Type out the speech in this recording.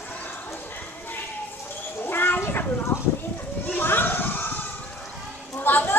12 với sao 11? 11. 11 đứa.